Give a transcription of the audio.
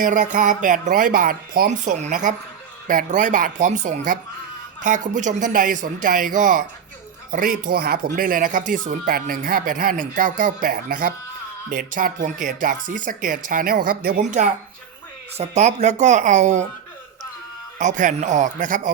ราคา 800 บาทพร้อมส่งนะครับ 800 บาทพร้อมส่งครับ ถ้าคุณผู้ชมท่านใดสนใจก็ รีบโทรหาผมได้เลยนะครับที่ 0815851998 นะครับ เดชชาติพวงเกตจากศรีสะเกษชาแนลครับ เดี๋ยวผมจะ stop แล้วก็เอาแผ่นออกนะครับเอา